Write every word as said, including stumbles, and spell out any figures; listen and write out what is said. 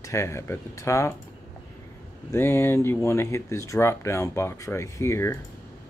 Tab at the top. Then you want to hit this drop down box right here.